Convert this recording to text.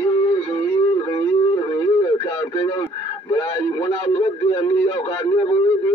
Years and years and years and years, kind of thing. But when I was up there in New York, I never went.